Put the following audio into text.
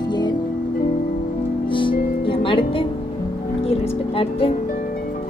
Fiel y amarte y respetarte.